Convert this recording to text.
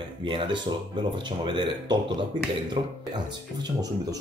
viene. Adesso ve lo facciamo vedere tolto da qui dentro, anzi lo facciamo subito.